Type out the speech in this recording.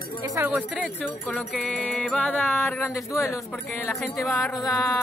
Es algo estrecho, con lo que va a dar grandes duelos porque la gente va a rodar.